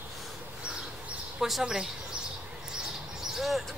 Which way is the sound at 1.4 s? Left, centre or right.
Centre.